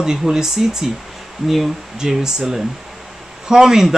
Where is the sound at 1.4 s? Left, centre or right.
Centre.